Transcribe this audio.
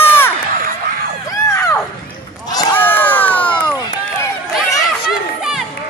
Oh!